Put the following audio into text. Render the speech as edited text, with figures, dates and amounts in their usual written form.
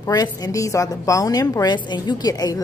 Breasts, and these are the bone-in breasts, and you get a